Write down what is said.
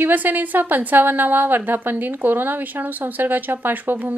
शिवसेनेचा 55वा वर्धापन दिन कोरोना विषाणू संसर्गाच्या पार्श्वभूमीवर.